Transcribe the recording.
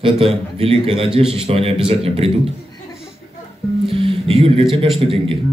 Это великая надежда, что они обязательно придут. Юль, для тебя что деньги?